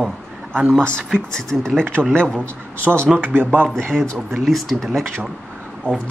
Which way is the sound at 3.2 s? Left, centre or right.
Right.